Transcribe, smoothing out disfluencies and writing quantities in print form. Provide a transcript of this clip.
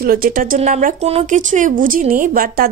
যেটার জন্য আমরা কোনো কিছুই বুঝিনি, বাট।